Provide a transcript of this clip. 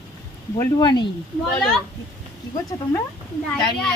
বল্টু বানি, বলো। কি করছো তোমরা? দাঁড়িয়ে।